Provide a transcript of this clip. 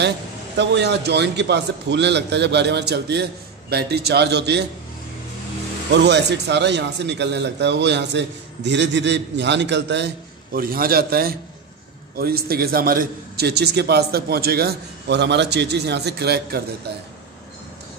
तब वो यहाँ जॉइंट के पास से फूलने लगता है। जब गाड़ी हमारी चलती है, बैटरी चार्ज होती है और वो एसिड सारा यहाँ से निकलने लगता है। वो यहाँ से धीरे धीरे यहाँ निकलता है और यहाँ जाता है और इस तरीके से हमारे चेचिस के पास तक पहुँचेगा और हमारा चेचिस यहाँ से क्रैक कर देता है।